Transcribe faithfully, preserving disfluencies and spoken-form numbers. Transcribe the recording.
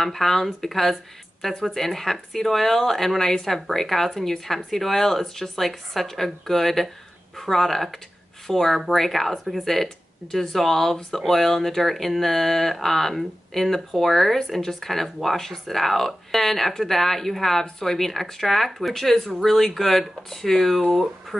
Compounds, because that's what's in hemp seed oil. And when I used to have breakouts and use hemp seed oil, it's just like such a good product for breakouts because it dissolves the oil and the dirt in the um, in the pores and just kind of washes it out. And after that you have soybean extract, which is really good to